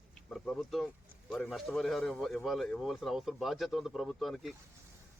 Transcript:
మరి ప్రభుత్వం వారికి నష్టపరిహారం ఇవ్వవలసిన అవసరం, బాధ్యత ఉంది ప్రభుత్వానికి.